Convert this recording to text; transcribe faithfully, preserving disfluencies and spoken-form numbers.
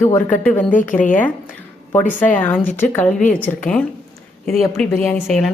இது ஒரு கட்டு வெந்தயக்கீரையை பொடிசாக ஆஞ்சிட்டு கழுவி வச்சுருக்கேன். இது எப்படி பிரியாணி செய்யலாம்னு.